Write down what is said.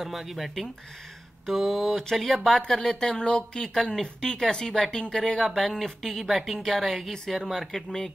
शर्मा की बैटिंग। तो चलिए अब बात कर लेते हैं हम लोग कि कल निफ्टी कैसी बैटिंग करेगा, बैंक निफ्टी की बैटिंग क्या रहेगी, शेयर मार्केट में।